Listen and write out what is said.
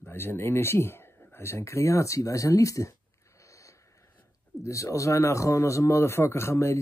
Wij zijn energie. Wij zijn creatie. Wij zijn liefde. Dus als wij nou gewoon als een motherfucker gaan mediteren.